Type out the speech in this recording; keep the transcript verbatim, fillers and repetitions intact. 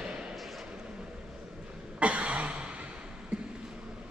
(no speech)